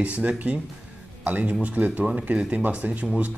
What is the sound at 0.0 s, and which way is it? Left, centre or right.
Speech, right.